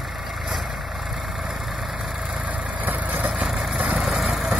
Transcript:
(no speech)